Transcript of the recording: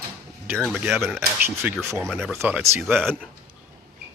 Darren McGavin in action figure form. I never thought I'd see that.